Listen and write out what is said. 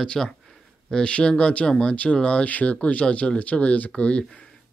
这样，香港进门进来，雪柜在这里，这个也是可以。